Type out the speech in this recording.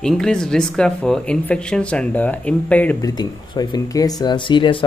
Increased risk of infections and impaired breathing. So if in case serious